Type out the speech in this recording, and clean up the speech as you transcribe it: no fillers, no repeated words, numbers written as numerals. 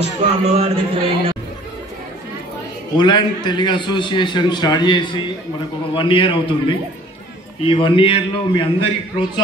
అమ్మవారి దగ్గర. Poland Telugu association start చేసి మనకు ఒక 1 ఇయర్ అవుతుంది. ఈ 1 ఇయర్లో మీ అందరి ప్రోత్సాహం.